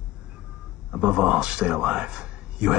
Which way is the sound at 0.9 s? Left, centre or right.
Right.